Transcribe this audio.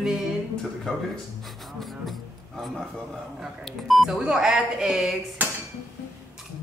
To the cupcakes? I don't know. I'm not feeling that one. Okay, yeah. So we're gonna add the eggs.